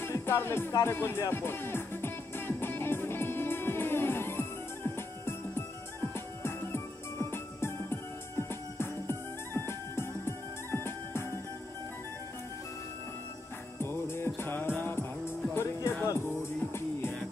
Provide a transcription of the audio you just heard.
তুই কারে করলি আপন? তোরে ছাড়া ভালো লাগে না, করি কি?